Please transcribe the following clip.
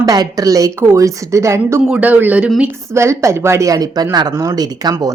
ബാറ്ററിലേക്ക് ഒഴിച്ചിട്ട് രണ്ടും കൂടെ ഉള്ളൊരു മിക്സ് വെൽ പരിപാടിയാണ് ഇപ്പം നടന്നുകൊണ്ടിരിക്കാൻ പോകുന്നത്.